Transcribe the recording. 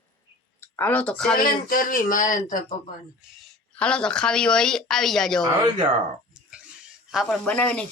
હાલો તો ખાવી. ચેલેન્જ કરવી મારે ને તાર પપ્પાને. હાલો તો ખાવી હોય આવી જાજો. આવી જાઓ. આપણે બનાવીને.